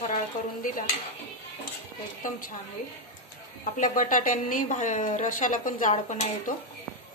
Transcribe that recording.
फराळ करून दिला एकदम छान होईल. आपल्या बटाट्यांनी रशाला पण जाडपणा येतो.